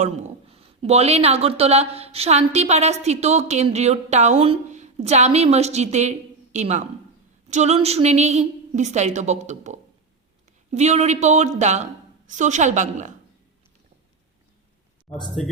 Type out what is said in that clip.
ধর্ম, বলেন আগরতলা শান্তিপাড়াস্থিত কেন্দ্রীয় টাউন জামে মসজিদের ইমাম। চলুন শুনে নিই বিস্তারিত বক্তব্য। Bureau report, the social Bangla. আজ থেকে।